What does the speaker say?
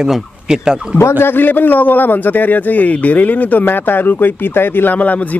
एकदम। वन झाँक्रीले पनि लग्यो होला भन्छ त्यहाँनिर चाहिँ धेरैले नि त्यो माताहरू कोही पिता यति लामो लामो।